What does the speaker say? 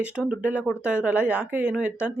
ಎಷ್ಟೊಂದು ದುಡ್ಡೆಲ್ಲ ಕೊಡ್ತಾ ಇದ್ರಲ್ಲ, ಯಾಕೆ ಏನು ಎತ್ತ ಅಂತ.